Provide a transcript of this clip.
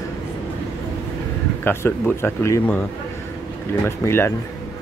Kasut boot 15 59.